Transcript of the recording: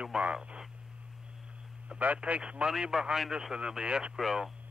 Miles. And that takes money behind us and in the escrow.